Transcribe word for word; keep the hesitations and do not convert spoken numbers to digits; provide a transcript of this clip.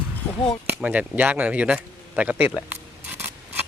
โอ้โห มันจะยากหน่อยนะพี่ยุทธนะ แต่ก็ติดแหละ